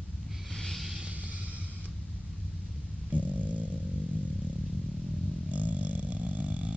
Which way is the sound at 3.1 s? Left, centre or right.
Right.